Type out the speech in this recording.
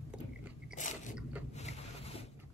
(no speech)